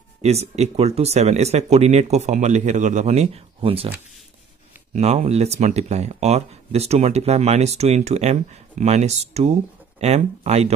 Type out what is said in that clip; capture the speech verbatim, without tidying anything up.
is equal to seven. यसलाई कोअर्डिनेटको फर्ममा लेखेर गर्दा पनि हुन्छ। Now let's multiply, or this two multiply minus two into m minus two m I.